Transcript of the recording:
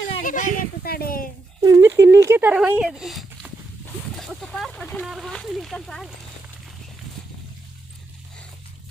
మీ తిన్నీకే తరమయ్యేది. ఒక పారు 14 మాసం తింటాం చాలు.